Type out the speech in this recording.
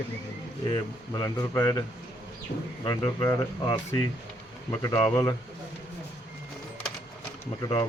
ایہہ blender pad, RC, McDowell.